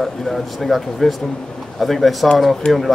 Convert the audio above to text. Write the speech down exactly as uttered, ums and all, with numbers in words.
You know, I just think I convinced them. I think they saw it on film that